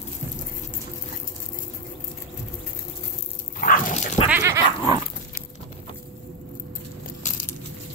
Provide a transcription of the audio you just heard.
(no speech)